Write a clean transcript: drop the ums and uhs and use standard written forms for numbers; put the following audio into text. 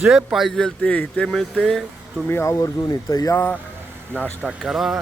जे पाहिजे ते इथे मिळते. तुम्ही आवर्जून इथं या, नाश्ता करा.